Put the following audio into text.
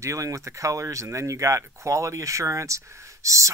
Dealing with the colors, and then you got quality assurance. So